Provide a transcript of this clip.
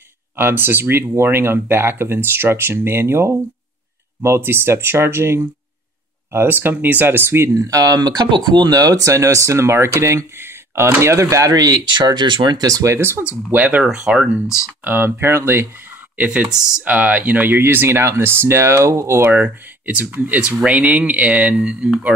It says read warning on back of instruction manual, multi-step charging. This company is out of Sweden. A couple cool notes I noticed in the marketing. The other battery chargers weren't this way. This one's weather hardened. Apparently, if it's, you know, you're using it out in the snow or it's raining and or